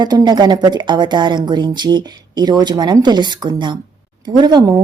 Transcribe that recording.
వక్రతుండ గణపతి అవతారం గురించి ఈరోజు మనం తెలుసుకుందాం. పూర్వము